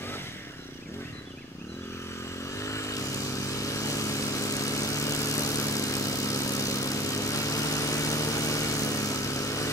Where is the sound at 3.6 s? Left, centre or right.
Left.